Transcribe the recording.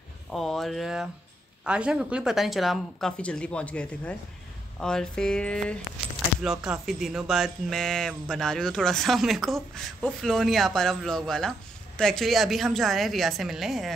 और आज ना बिल्कुल ही पता नहीं चला, हम काफ़ी जल्दी पहुंच गए थे घर। और फिर आज व्लॉग काफ़ी दिनों बाद मैं बना रही हूँ, तो थोड़ा सा मेरे को वो फ्लो नहीं आ पा रहा व्लॉग वाला। तो एक्चुअली अभी हम जा रहे हैं रिया से मिलने।